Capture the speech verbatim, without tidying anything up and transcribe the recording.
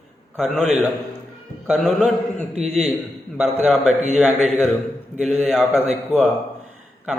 కర్నూలు వెళ్ళాం. కర్నూలులో టీజీ భరత్ గారు అబ్బాయి టీజీ వెంకటేష్ గారు గెలిచే అవకాశం ఎక్కువ.